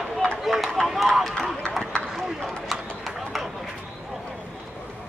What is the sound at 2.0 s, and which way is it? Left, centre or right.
Run, right.